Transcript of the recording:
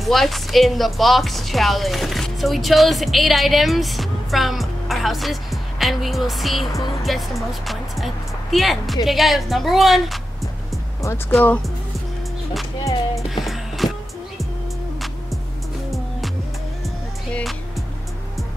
What's in the box challenge. So we chose 8 items from our houses, and we will see who gets the most points at the end. Okay guys, number 1. Let's go. Okay. Okay.